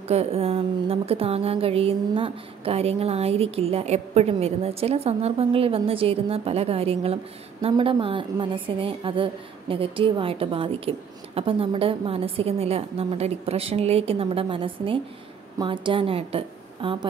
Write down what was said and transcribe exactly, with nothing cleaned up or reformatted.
നമുക്ക് താങ്ങാൻ കഴിയുന്ന കാര്യങ്ങളായിരിക്കില്ല എപ്പോഴും വരുന്നത്. ചില സന്ദർഭങ്ങളിൽ വന്നു ചേരുന്ന പല കാര്യങ്ങളും നമ്മുടെ മനസ്സിനെ അത് നെഗറ്റീവായിട്ട് ബാധിക്കും. അപ്പം നമ്മുടെ മാനസിക നില, നമ്മുടെ ഡിപ്രഷനിലേക്ക് നമ്മുടെ മനസ്സിനെ മാറ്റാനായിട്ട് ആ.